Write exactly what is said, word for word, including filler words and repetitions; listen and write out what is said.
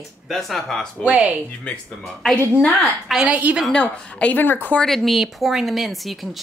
That's not possible. Way. You've mixed them up. I did not. And I even, no, I even recorded me pouring them in so you can.